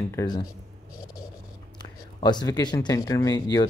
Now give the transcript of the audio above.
Centres हैं। Ossification centre में ये।